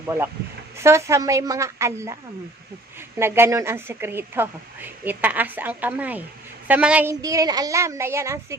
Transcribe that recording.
Bulok. So, sa may mga alam na ganun ang sekreto, itaas ang kamay. Sa mga hindi rin alam na yan ang